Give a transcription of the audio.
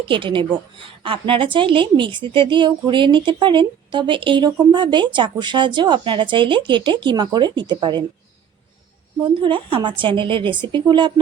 কেটে নেব। আপনারা চাইলে মিক্সিতে দিয়েও ঘুরিয়ে নিতে পারেন, তবে এই রকমভাবে চাকুর সাহায্যেও আপনারা চাইলে কেটে কিমা করে নিতে পারেন। বন্ধুরা, আমার চ্যানেলের রেসিপিগুলো।